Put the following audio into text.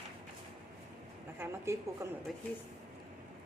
นะคะ เมื่อกี้ครูกำหนดไว้ที่